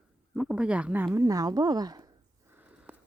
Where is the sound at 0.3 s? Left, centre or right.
Centre.